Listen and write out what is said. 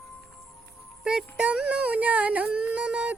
പെട്ടെന്നു ഞാനൊന്നു.